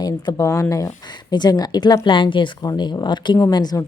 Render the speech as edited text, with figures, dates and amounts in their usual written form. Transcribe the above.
ఎంత బాగున్నాయో నిజంగా. ఇట్లా ప్లాన్ చేసుకోండి. Working women's.